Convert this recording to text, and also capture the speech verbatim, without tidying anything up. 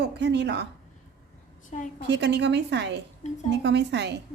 แค่นี้เหรอ ใช่ค่ะ พริกอันนี้ก็ไม่ใส่ ไม่ใช่ อันนี้ก็ไม่ใส่